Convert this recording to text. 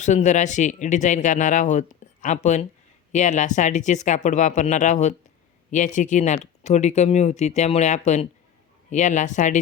सुंदर अशी डिझाईन करणार आहोत. आपण याला साडीचेच कापड वापरणार आहोत. याची किनार थोडी कमी होती, त्यामुळे आपण याला साडी.